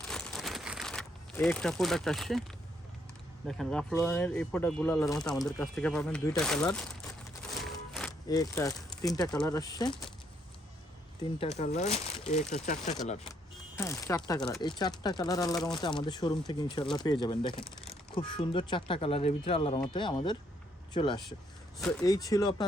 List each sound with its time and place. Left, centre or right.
0.1 s crumpling: centre
3.4 s speech: centre
11.3 s speech: centre